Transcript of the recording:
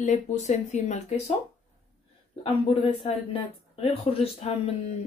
Le puse encima el queso. La hamburguesa البنات غير خرجتها من.